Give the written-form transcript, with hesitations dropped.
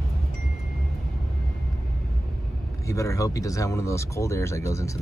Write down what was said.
He better hope he doesn't have one of those cold airs that goes into